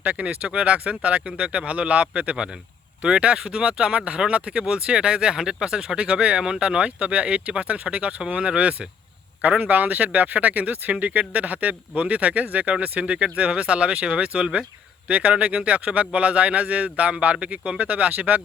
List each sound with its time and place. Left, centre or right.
0.0 s speech: right